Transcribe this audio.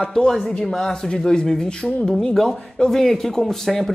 14 de março de 2021, domingão, eu vim aqui, como sempre,